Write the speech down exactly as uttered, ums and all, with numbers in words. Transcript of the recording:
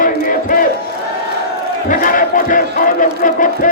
নিয়েছে, সেখানে বসে ষড়যন্ত্র করছে।